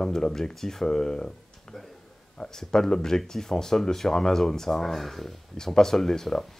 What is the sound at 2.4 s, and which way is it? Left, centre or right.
Speech, centre.